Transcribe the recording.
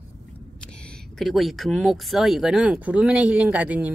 그리고 이 금목서 이거는 구름이네 힐링가드님.